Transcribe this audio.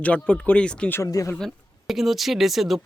ঝটপট করে স্ক্রিনশট দিয়ে ফেলবেন। কিন্তু হচ্ছে ড্রেসের।